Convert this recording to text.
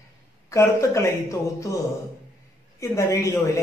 கருத்துக்களை தொகுத்து இந்த வீடியோவிலே.